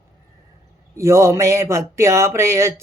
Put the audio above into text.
യോ മേ ഭക്ത്യാ.